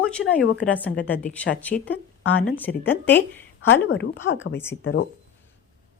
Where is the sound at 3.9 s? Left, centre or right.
Left.